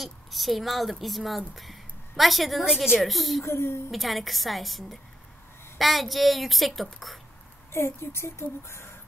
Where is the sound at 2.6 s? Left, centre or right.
Centre.